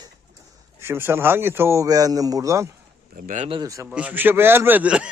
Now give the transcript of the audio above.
Şimdi sen hangi tavuğu beğendin buradan? Ben beğenmedim, sen bana. Hiçbir şey beğenmedin.